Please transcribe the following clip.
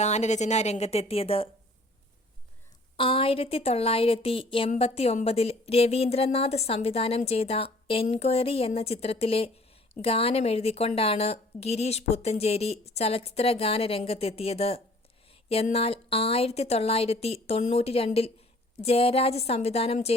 ഗാനരചനാ രംഗത്തെത്തിയത്. 1989-ൽ രവീന്ദ്രനാഥ് സംവിധാനം ചെയ്ത എൻക്വയറി എന്ന ചിത്രത്തിലെ ഗാനമെഴുതിക്കൊണ്ടാണ് ഗിരീഷ് പുത്തഞ്ചേരി ചലച്ചിത്ര ഗാനരംഗത്തെത്തിയത്. എന്നാൽ 1992-ൽ ജയരാജ് സംവിധാനം ചെയ്ത.